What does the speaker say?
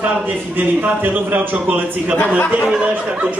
Card de fidelitate, nu vreau ciocolățică. Bă, mă termină ăștia cu.